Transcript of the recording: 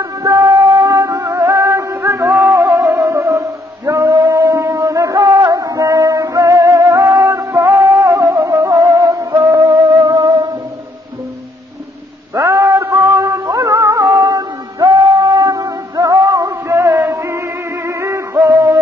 در عشوه جان خسته بر باد باد، بر بلبلان در عاشقی.